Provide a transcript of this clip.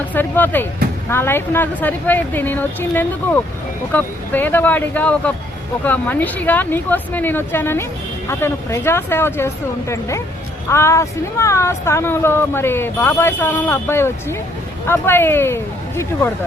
సరిపోతాయి, నా లైఫ్ నాకు సరిపోయిద్ది, నేను వచ్చింది ఎందుకు, ఒక పేదవాడిగా ఒక మనిషిగా నీకోసమే నేను వచ్చానని అతను ప్రజాసేవ చేస్తూ ఉంటుంటే ఆ సినిమా స్థానంలో మరి బాబాయ్ స్థానంలో అబ్బాయి వచ్చి అబ్బాయి హిట్టు కొడతారు.